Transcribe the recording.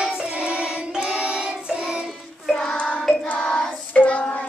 Mitten, mitten from the store.